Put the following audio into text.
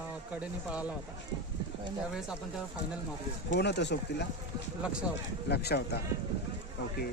कडेने पळाला होता, त्यावेळेस आपण त्यावर फायनल मारली होती. कोण होतं सोबतीला? लक्ष होता. लक्ष होता. ओके.